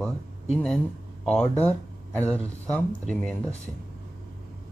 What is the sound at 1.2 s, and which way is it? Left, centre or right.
Speech, centre.